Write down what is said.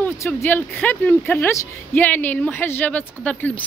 الثوب ديال الكريب المكرش، يعني المحجبه تقدر تلبس.